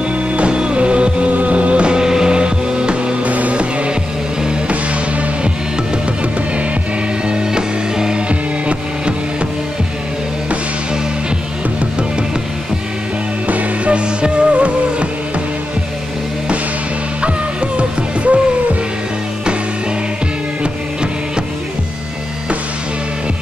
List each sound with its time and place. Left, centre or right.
0.3 s music: right
7.2 s music: centre
13.5 s music: right
17.2 s music: right
20.6 s music: centre